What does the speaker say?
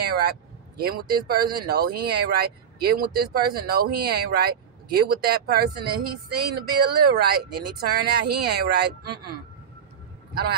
Ain't right. Getting with this person, no, he ain't right. Getting with this person, no, he ain't right. Get with that person and he seemed to be a little right. Then he turned out he ain't right. Mm-mm. I don't.